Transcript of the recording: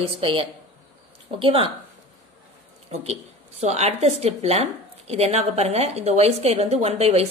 Square. ஓகேவா? Okay. So அடுத்த ஸ்டெப்ல இது என்ன ஆகும் பாருங்க. இந்த ஒய் ஸ்கொயர் வந்து 1 பை ஒய்.